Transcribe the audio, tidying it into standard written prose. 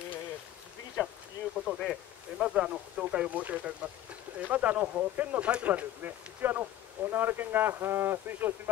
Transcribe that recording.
質疑者ということで、まず紹介を申し上げておきます。まず県の立場でですね、一応長野県が推奨し